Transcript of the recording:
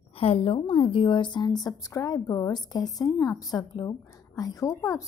Hello my viewers and subscribers, कैसे हैं आप सब लोग। I hope आप